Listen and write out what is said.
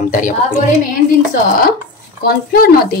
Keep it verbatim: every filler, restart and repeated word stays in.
ତାପରେ ମେନ୍ ଜିନିଷ, କର୍ଣ୍ଣଫ୍ଲୋର୍ ନ ଦେଇ।